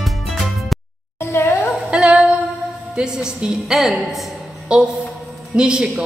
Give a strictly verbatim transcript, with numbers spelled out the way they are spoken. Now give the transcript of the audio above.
Hello. Hello. This is the end of NicheCon.